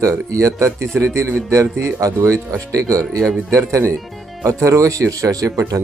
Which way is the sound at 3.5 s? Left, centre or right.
Right.